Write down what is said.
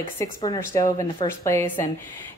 6 burner stove in the first place, and